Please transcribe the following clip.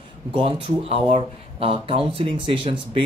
Gone through our counseling sessions.